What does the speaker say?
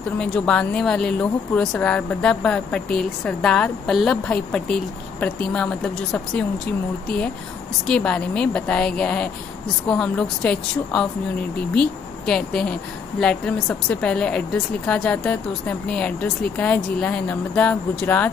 में जो बांधने वाले लौह पुरुष सरदार वल्लभ भाई पटेल की प्रतिमा, मतलब जो सबसे ऊंची मूर्ति है, उसके बारे में बताया गया है, जिसको हम लोग statue of unity भी कहते हैं। लेटर में सबसे पहले एड्रेस लिखा जाता है, तो उसने अपने एड्रेस लिखा है, जिला है नर्मदा, गुजरात।